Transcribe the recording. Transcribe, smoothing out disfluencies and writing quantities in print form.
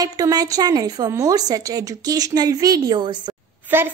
To my channel for more such educational videos. Sir.